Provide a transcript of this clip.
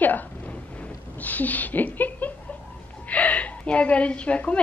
Aqui, ó. E agora a gente vai comer.